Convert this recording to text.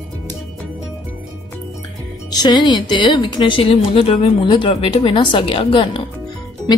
ක්ෂය නියතය විකිරණශීලී මූලද්‍රව්‍ය මූලද්‍රව්‍යයට වෙනස් අගයක් ගන්නවා.